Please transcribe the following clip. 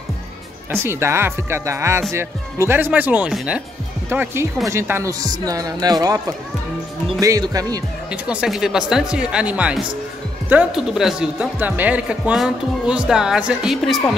Assim, da África, da Ásia, lugares mais longe, né? Então aqui, como a gente tá na Europa, no meio do caminho, a gente consegue ver bastante animais, tanto do Brasil, tanto da América, quanto os da Ásia e principalmente